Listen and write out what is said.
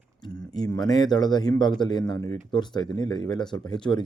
ಈ ಮನೆ ದಳದ ಹಿಂಭಾಗದಲ್ಲಿ ಏನು ನಾನು ಈಗ ತೋರಿಸ್ತಾ ಇದ್ದೀನಿ, ಇಲ್ಲಿ ಇವೆಲ್ಲ ಸ್ವಲ್ಪ ಹೆಚ್ಚುವರಿ.